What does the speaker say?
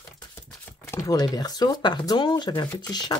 Pour les Verseaux, pardon, j'avais un petit chat.